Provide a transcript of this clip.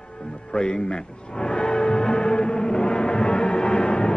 From the praying mantis.